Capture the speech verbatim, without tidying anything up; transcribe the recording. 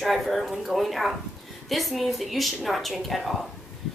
Driver when going out. This means that you should not drink at all.